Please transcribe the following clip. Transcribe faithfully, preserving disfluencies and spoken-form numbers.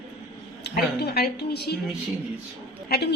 আরেকটু আরেকটু মিশিয়ে মিশিয়ে দিয়েছি। একটু।